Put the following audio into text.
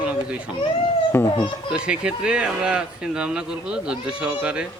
কোনো কিছুই সম্ভব না। তো সেক্ষেত্রে আমরা চিন্তা ভাবনা করবো ধৈর্য সহকারে।